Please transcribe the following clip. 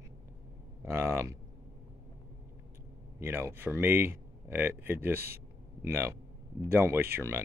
You know, for me, it just, no, don't waste your money.